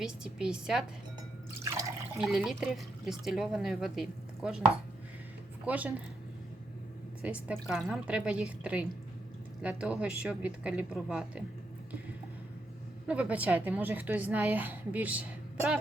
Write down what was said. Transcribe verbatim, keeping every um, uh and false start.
двісті п'ятдесят мілілітрів дистильованої води. В кожен, в кожен цей стакан. Нам треба їх три для того, щоб відкалібрувати. Ну, вибачайте, може, хтось знає більш правильно.